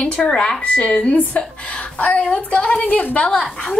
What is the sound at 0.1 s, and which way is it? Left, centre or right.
Speech, left.